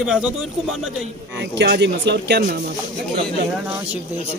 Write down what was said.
पैसा तो इनको मानना चाहिए। क्या जी मसला और क्या नाम है आपका? मेरा नाम शिवदेव सिंह।